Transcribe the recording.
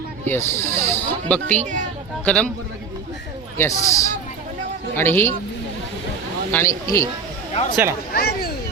Yes, भक्ती Kadam. Yes, आणि ही आणि ही. चला.